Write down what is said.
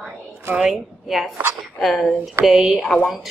Morning. Yes. And today I want